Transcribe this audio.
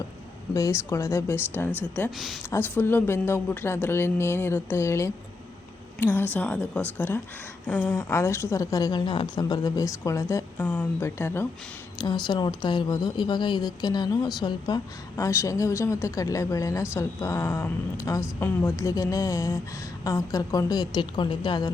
ಬೇಯಿಸ್ಕೊಳ್ಳೋದೇ best ಅನಿಸುತ್ತೆ. ಅದು full ಬೆಂದೋಗ್ಬಿಟ್ರೆ ಅದರಲ್ಲಿ ಇನ್ನೇನಿರುತ್ತೆ ಹೇಳಿ? ಸೊ ಅದಕ್ಕೋಸ್ಕರ ಆದಷ್ಟು ತರಕಾರಿಗಳನ್ನ ಅರ್ಧಂಬರ್ಧ ಬೇಯಿಸ್ಕೊಳ್ಳೋದೇ ಬೆಟರು. ಸೊ ನೋಡ್ತಾ ಇರ್ಬೋದು, ಇವಾಗ ಇದಕ್ಕೆ ನಾನು ಸ್ವಲ್ಪ ಶೇಂಗಾ ಬೀಜ ಮತ್ತು ಕಡಲೆಬೇಳೆನ ಸ್ವಲ್ಪ ಮೊದಲಿಗೆ ಕರ್ಕೊಂಡು ಎತ್ತಿಟ್ಕೊಂಡಿದ್ದೆ. ಅದನ್ನು.